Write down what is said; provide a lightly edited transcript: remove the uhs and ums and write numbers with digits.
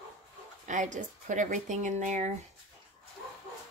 I just put everything in there.